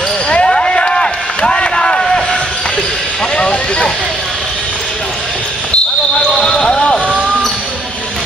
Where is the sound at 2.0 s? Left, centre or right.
Centre.